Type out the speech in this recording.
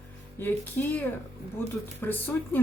які будуть присутні.